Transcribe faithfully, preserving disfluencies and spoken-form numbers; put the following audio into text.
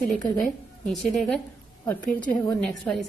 लेकर गए, नीचे ले गए और फिर जो है वो नेक्स्ट वाले।